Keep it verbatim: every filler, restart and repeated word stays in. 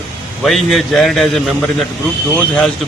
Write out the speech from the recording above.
Why he has joined as a member in that group, those has to.